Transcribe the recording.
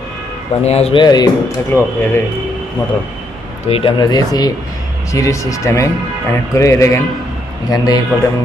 পানি আসবে আর এই থাকলেও অফ হয়ে যাবে মোটর। তো এটা আমরা দিয়েছি সিরিজ সিস্টেমে কানেক্ট করে। দেখেন, এখান থেকে কলটা।